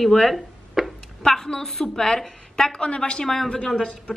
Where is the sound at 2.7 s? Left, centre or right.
Left.